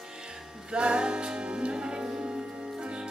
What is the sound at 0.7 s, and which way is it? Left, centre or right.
Music, right.